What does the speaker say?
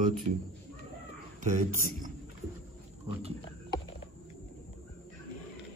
To 30. Okay.